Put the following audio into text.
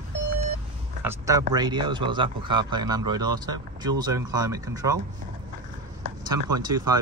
Has DAB radio as well as Apple CarPlay and Android Auto, dual zone climate control, 10.25